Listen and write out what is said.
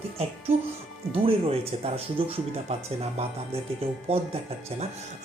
একটু দূরে রয়েছে, তারা সুযোগ সুবিধা পাচ্ছে না বা তাদেরকে কেউ পথ দেখাচ্ছে না।